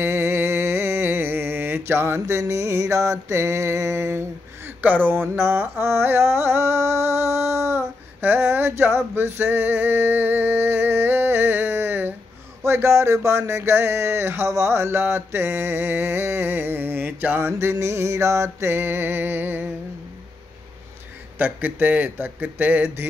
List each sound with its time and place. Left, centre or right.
0.0 s music: right
2.2 s mantra: right
4.6 s mantra: right
12.6 s a sound: right
17.6 s a sound: right
21.4 s speech: right